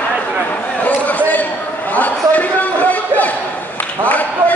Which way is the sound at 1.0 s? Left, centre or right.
Left.